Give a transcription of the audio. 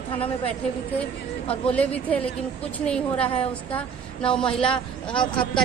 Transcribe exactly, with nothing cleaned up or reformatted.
थाना में बैठे भी थे और बोले भी थे, लेकिन कुछ नहीं हो रहा है उसका। ना वो महिला आपका।